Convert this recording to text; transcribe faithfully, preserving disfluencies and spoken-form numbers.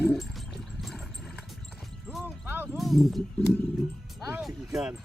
สูงเป่าสูงเป่า อีกการ